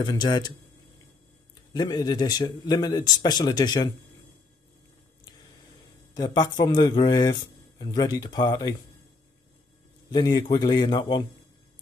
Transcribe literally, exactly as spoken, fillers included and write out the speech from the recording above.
Living Dead. Limited edition, limited special edition. They're back from the grave and ready to party. Linnea Quigley in that one.